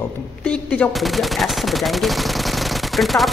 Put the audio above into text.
तुम देखते जाओ भैया, ऐसे बजाएंगे।